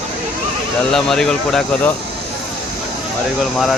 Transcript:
ಎಲ್ಲ ಮರಿಗಳು ಕೂಡ ಹಾಕೋದು, ಮರಿಗಳು ಮಾರಾಟ.